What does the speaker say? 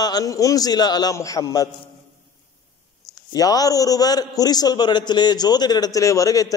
உன்சில அலா முஹம்மத். யார் ஒருவர் குறி சொல்பவரிடத்திலே, ஜோதிடரிடத்திலே வருகை